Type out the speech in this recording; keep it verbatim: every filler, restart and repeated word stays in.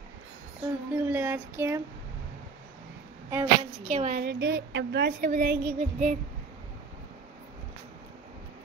Perfume लगा चुके हैं हम। अब के बाद अब से बजाएंगे कुछ देर।